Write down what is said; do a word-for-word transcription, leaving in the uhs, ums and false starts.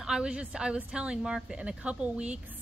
I was just, I was telling Mark that in a couple weeks,